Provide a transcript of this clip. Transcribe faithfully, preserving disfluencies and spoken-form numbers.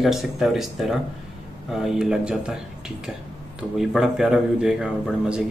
कर सकता है और इस तरह ये लग जाता है, ठीक है। तो ये बड़ा प्यारा व्यू देगा और बड़े मज़े की।